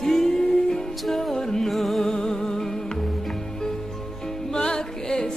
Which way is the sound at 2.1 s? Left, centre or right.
Centre.